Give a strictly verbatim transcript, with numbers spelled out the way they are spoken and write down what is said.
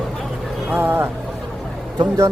아, 좀 전.